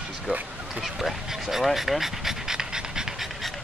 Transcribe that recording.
She's got fish breath. Is that right, Ren?